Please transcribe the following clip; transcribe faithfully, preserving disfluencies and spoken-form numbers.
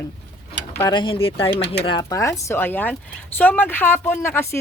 Para hindi tayo mahirapan. So, ayan. So, maghapon na kasi.